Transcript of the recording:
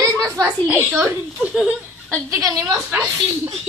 Es más fácil, Víctor. A ti te gané más fácil.